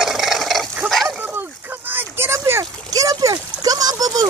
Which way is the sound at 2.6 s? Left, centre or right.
Right.